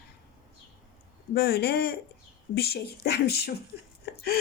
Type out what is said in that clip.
Böyle bir şey dermişim.